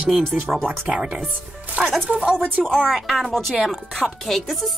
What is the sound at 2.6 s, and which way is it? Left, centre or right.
Speech, centre.